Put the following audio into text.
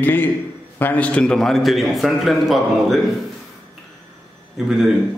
வேனிஷ்டுன்ற மாதிரி தெரியும். ஃப்ரண்ட்லேருந்து பார்க்கும்போது இப்படி தெரியும்.